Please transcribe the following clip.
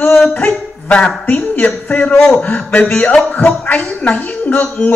Ưa thích và tín nhiệm Phêrô, bởi vì ông không áy náy ngượng.